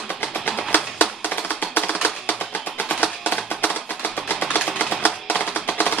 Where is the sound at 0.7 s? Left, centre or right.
Left.